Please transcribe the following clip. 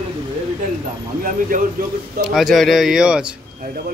Retail দাম। আমি আচ্ছা, এটা ইয়েও আছে। ডাবল।